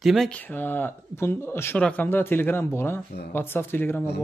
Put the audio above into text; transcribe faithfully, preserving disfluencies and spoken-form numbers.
Demak, shu raqamda Telegram bor, a? WhatsApp, Telegramda.